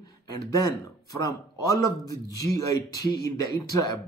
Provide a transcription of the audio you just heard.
And then from all of the GIT in the intra